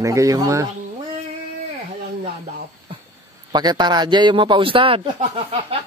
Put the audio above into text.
Ge ieu mah. Hayang we, hayang nyadap. Pakai taraje ieu mah, Pak Ustad.